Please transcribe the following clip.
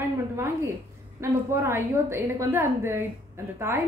Appointment வாங்கி நம்ம போகிறோம். ஐயோ, எனக்கு வந்து அந்த அந்த தாய்.